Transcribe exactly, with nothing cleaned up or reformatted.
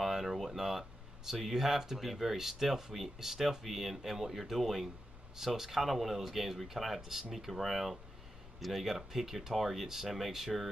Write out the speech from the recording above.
Or whatnot. So you have to be very stealthy, stealthy in, in what you're doing. So it's kind of one of those games where you kind of have to sneak around. You know, you got to pick your targets and make sure.